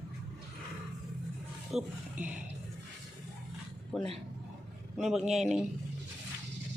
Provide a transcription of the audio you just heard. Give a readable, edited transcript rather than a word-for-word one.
อึบ พุ้นนะ หน่วยบักใหญ่หนึ่ง